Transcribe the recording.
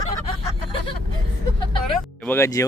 हे बघा. जेवण.